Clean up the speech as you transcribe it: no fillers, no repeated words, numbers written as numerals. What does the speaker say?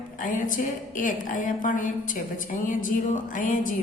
અહીંયા છે 1, અહીંયા પણ 1 છે, પછી અહીંયા 0, અહીંયા 0.